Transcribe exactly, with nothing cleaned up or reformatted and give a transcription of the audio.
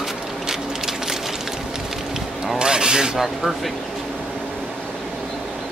All right, here's our perfect.